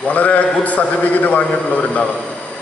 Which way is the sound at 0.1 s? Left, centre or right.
Left.